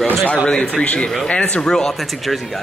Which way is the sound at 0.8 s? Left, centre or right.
Left.